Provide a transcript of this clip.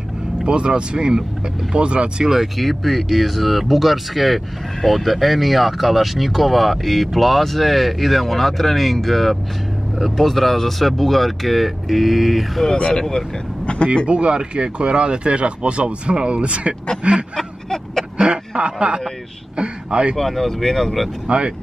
Pozdrav svim, pozdrav cijeloj ekipi iz Bugarske, od Enija, Kalašnjikova i Plaze. Idemo na trening. Pozdrav za sve Bugarke i Bugarke. I Bugarke koje rade težak posao u Crvenoj ulici. Aj. Koja neozbiljnost, brate. Aj.